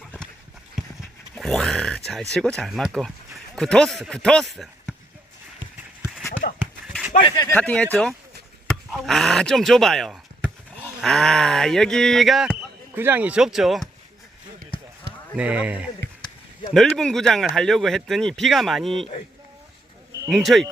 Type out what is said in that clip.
와, 잘 치고 잘 맞고. Good toss, good toss. 커팅했죠? 아, 좀 좁아요. 아, 여기가 구장이 좁죠? 네. 넓은 구장을 하려고 했더니 비가 많이 뭉쳐 있고.